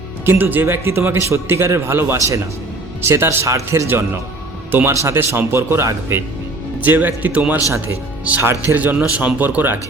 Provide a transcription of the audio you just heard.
কিন্তু যে ব্যক্তি তোমাকে সত্যিকারের ভালোবাসে না, সে তার স্বার্থের জন্য তোমার সাথে সম্পর্ক রাখবে। যে ব্যক্তি তোমার সাথে স্বার্থের জন্য সম্পর্ক রাখে।